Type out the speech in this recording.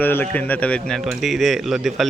రోజుల క్రిందట పెట్టినటువంటి ఇదే లొద్దిపల్లి.